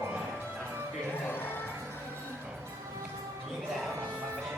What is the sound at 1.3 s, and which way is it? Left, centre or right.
Music, left.